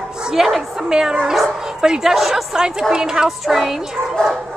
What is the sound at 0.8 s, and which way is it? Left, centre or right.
Speech, centre.